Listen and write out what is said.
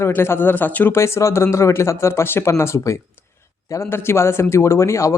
भेटले 7700 रुपये, सर्वात दर भेटले 7550 रुपये. त्यानंतरची बाजार समिती वडवणी. आवक.